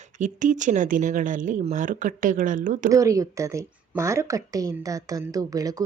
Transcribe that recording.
ಇತ್ತೀಚಿನ ದಿನಗಳಲ್ಲಿ ಮಾರುಕಟ್ಟೆಗಳಲ್ಲೂ ದೊರೆಯುತ್ತದೆ. ಮಾರುಕಟ್ಟೆಯಿಂದ ತಂದು ಬೆಳಗು.